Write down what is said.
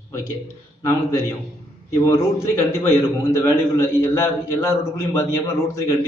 Okay, நமக்கு தெரியும் இப்போ ரூட் 3 கண்டிப்பாக இருக்கும் இந்த வேல்யூக்குள்ளே. எல்லா ரூட்டுக்குள்ளேயும் பார்த்தீங்க அப்படின்னா ரூட் 3 கண்டிப்பாக.